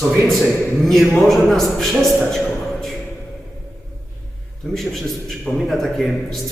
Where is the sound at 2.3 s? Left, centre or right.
Centre.